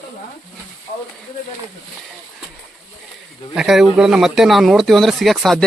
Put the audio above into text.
ಯಾಕಂದ್ರೆ ಇವುಗಳನ್ನ ಮತ್ತೆ ನಾವು ನೋಡ್ತೀವಿ ಅಂದ್ರೆ ಸಿಗಕ್ಕೆ ಸಾಧ್ಯ.